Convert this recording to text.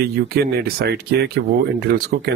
UK ने decide किया है कि वो इन ड्रिल्स को।